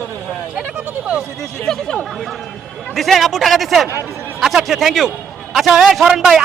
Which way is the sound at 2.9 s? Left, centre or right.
Centre.